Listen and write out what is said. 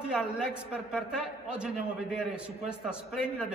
All'Expert per te, oggi andiamo a vedere su questa splendida.